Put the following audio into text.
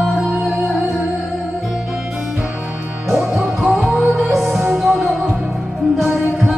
男ですもの。誰か。